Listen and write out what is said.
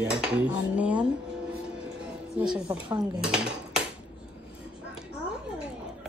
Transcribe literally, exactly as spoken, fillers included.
Yeah, please. Onion. This is for fungus.